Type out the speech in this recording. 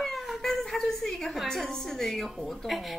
但是它就是一个很正式的一个活动哦。